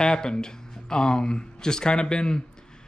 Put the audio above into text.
Happened. Just kind of been